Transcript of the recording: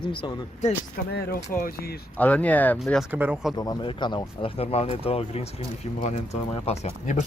Simpsona. Też z kamerą chodzisz. Ale nie, ja z kamerą chodzę, mamy kanał. Ale tak normalnie to green screen i filmowanie to moja pasja. Niby.